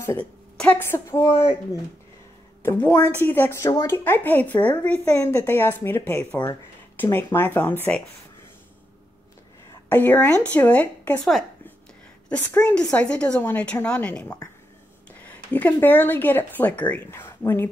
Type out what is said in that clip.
For the tech support and the warranty, the extra warranty. I paid for everything that they asked me to pay for to make my phone safe. A year into it, guess what? The screen decides it doesn't want to turn on anymore. You can barely get it flickering when you